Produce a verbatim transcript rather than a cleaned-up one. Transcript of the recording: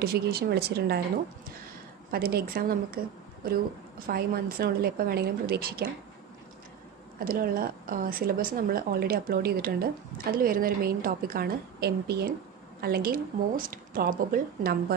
Notification വിളിച്ചിട്ടുണ്ടായിരുന്നു. അപ്പോൾ അതിന്റെ എക്സാം നമുക്ക് ഒരു ഫൈവ് മന്ത്സിനുള്ളിൽ എപ്പോൾ വേണമെങ്കിലും പ്രതീക്ഷിക്കാം. അതിലുള്ള സിലബസ് നമ്മൾ ഓൾറെഡി അപ്ലോഡ് ചെയ്തിട്ടുണ്ട്. അതിൽ വരുന്നൊരു മെയിൻ ടോപ്പിക്കാണ് M P N അല്ലെങ്കിൽ most probable number.